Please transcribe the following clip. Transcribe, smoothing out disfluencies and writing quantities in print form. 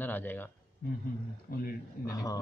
आ जाएगा। Only. हाँ।